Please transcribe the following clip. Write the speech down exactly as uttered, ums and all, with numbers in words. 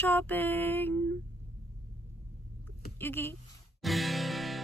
Shopping. Yugi.